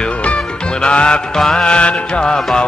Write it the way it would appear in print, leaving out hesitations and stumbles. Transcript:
When I find a job, I